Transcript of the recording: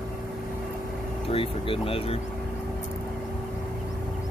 Three for good measure.